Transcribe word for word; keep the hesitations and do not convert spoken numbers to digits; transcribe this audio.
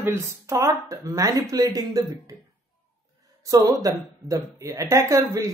Will start manipulating the victim. So the, the attacker will